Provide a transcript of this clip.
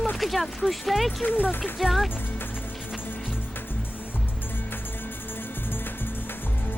Bakacak? Kuşlara kim bakacak?